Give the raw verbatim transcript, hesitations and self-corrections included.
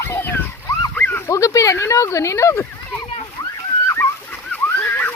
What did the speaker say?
ಹೋಗು ಪಿಲ್ಲ, ನೀನು ಹೋಗು, ನೀನು ಹೋಗು.